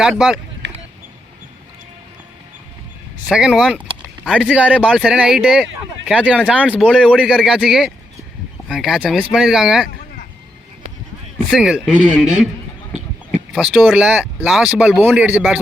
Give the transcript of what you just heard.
Dot ball. Second one அடிச்சுக்காரு. பால் சரியான height, கேட்சுக்கான chance. போலே ஓடி இருக்காரு கேட்சுக்கு. கேட்சை மிஸ் பண்ணியிருக்காங்க. சிங்கிள். ஒரு ரன்கள். ஃபர்ஸ்ட் ஓவரில் last ball boundary அடிச்ச பேட்ஸ்மேன்.